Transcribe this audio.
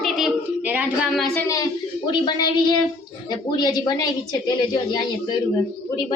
હતી ને રાંધવામાં છે ને પૂરી બનાવી છે ને પૂરી હજી બનાવી છે, તેલે જો હજી અહીંયા જ પડ્યું છે પૂરી.